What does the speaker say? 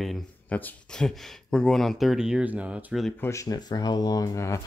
That's we're going on 30 years now. That's really pushing it for how long